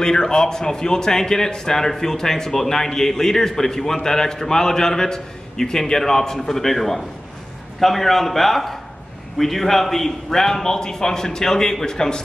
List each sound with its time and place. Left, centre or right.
0.0 s a man's voice: left